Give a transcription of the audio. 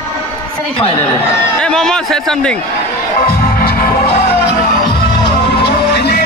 Semi-final. Hey, Mama, said something.